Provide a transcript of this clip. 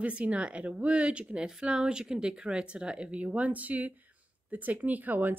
Obviously now add a word, you can add flowers, you can decorate it however you want to. The technique I want